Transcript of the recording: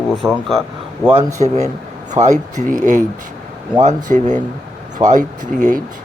সংখ্যা 17538, 17538।